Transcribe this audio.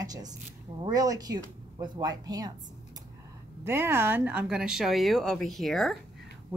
Really cute with white pants. Then I'm going to show you over here.